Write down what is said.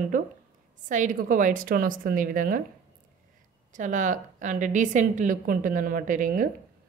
ఉంటూ సైడ్కి ఒక వైట్ స్టోన్ వస్తుంది ఈ విధంగా. చాలా అంటే డీసెంట్ లుక్ ఉంటుందన్నమాట ఈ రింగ్.